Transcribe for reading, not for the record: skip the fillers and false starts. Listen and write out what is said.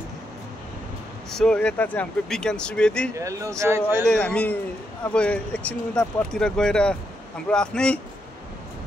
सो यता चाहिँ हाम्रो विज्ञान सुवेदी। सो अहिले हामी अब एकछिन उता परतिर गएर हाम्रो आफ्नै।